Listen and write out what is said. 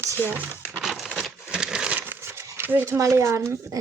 Siyah. Büyük ihtimalle yarın.